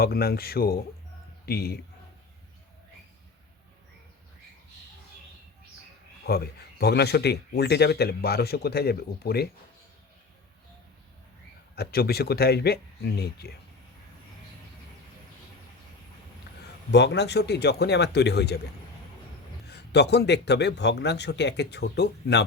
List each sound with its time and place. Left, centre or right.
0.0 s speech: left
6.2 s speech: left
11.7 s speech: left
16.5 s a sound: left
16.9 s a man's voice: left
19.6 s a man's voice: left